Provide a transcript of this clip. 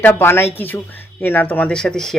বানাই কিছু যে না তোমাদের সাথে শেয়ার।